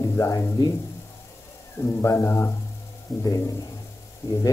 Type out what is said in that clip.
Design भी बना देनी है। ये।